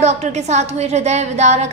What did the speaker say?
Doctor के साथ हुई हृदय विदारक।